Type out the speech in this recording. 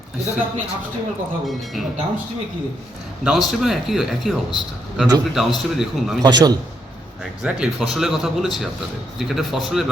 এটা তো আপনি আপস্ট্রিমের কথা বললেন, এবার ডাউনস্ট্রিমে কি দেখলেন? ডাউনস্ট্রিমে একই একই অবস্থা, কারণ আপনি ডাউনস্ট্রিমে দেখুন, আমি ফসল। এক্স্যাক্টলি ফসলের কথা বলেছি আপনাদের, যেখানে ফসলের।